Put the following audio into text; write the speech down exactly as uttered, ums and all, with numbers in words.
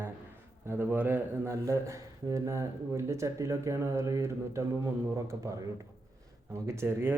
അതുപോലെ നല്ല പിന്നെ വലിയ ചട്ടിയിലൊക്കെയാണ് അവർ ഇരുന്നൂറ്റമ്പത് മുന്നൂറൊക്കെ പറയും കേട്ടോ. നമുക്ക് ചെറിയ.